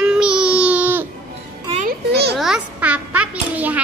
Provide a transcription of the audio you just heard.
Mie. Terus papa pilihan.